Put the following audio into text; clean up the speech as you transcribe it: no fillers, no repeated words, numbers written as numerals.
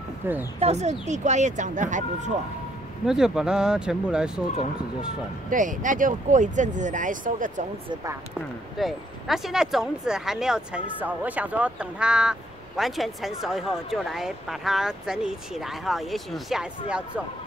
对，倒是地瓜叶长得还不错。那就把它全部来收种子就算了。对，那就过一阵子来收个种子吧。对，那现在种子还没有成熟，我想说等它完全成熟以后，就来把它整理起来哈，也许下一次要种。